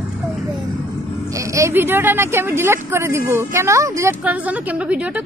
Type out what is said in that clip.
এই ভিডিওটা নাকি আমি ডিলিট করে দিব। কেন ডিলিট করার জন্য কি আমরা ভিডিওটা?